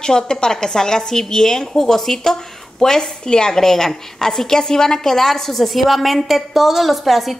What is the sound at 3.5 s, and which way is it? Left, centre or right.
A woman's voice, centre.